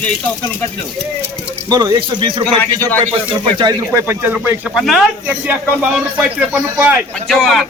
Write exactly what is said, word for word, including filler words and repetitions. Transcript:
बोलो, एकशे बीस रुपये, तीस रुपये, पस्तीस रुपये, चाळीस रुपये, पंचाळीस रुपये, एकशे पन्नास, एकशे एकावन्न, बावन्न रुपये, त्रेपन्न रुपये, पंचावन्न.